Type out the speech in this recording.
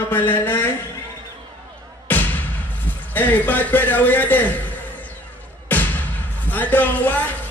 Malalai. Hey, bad brother, where you there? I don't what?